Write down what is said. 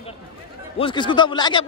उस किसको तो बुला के।